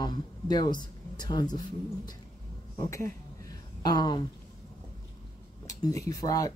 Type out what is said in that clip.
There was tons of food. Okay. He fried.